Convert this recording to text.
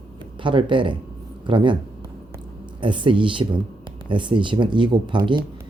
8을 빼래. 그러면 S20은 2 곱하기.